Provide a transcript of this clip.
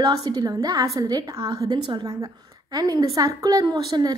வெலாசிட்டியில் வந்து ஆசலரேட் ஆகுதுன்னு சொல்கிறாங்க. அண்ட் இந்த சர்க்குலர் மோஷனில்.